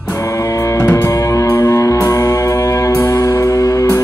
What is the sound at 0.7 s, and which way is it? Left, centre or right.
Music, left.